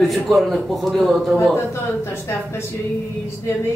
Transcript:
Цукорник походила того. Та Штефка ще і з ними.